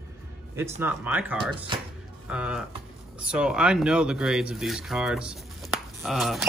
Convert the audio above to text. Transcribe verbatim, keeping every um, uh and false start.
It's not my cards. Uh, so I know the grades of these cards. Uh,